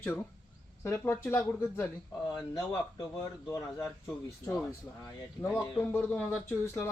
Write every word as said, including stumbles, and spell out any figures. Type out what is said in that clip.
विचारू सर, या प्लॉटची लागवड कधी झाली? अ, नऊ ऑक्टोबर दोन हजार चोवीस. चोवीस ला. या नऊ ऑक्टोबर दोन हजार चोवीस ला.